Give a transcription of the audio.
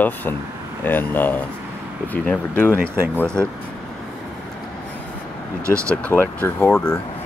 And if you never do anything with it, you're just a collector hoarder.